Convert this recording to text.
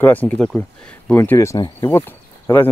Красненький такой был интересный. И вот разница.